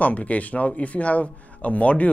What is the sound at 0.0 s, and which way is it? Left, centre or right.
Speech, left.